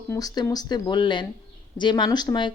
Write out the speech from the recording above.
মুছতে মুছতে বললেন, যে মানুষ তোমাকে